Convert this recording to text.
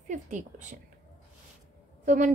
Fifth equation. So మనం.